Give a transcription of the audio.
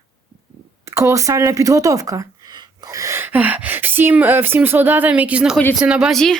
Колосальна підготовка. Всім солдатам, які знаходяться на базі.